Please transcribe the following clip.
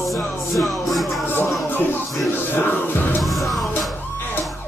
Zone.